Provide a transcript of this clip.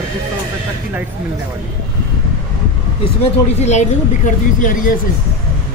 2500 रुपये तक की लाइट्स मिलने वाली है। इसमें थोड़ी सी लाइट देखो बिखरती सी आ रही है ऐसे।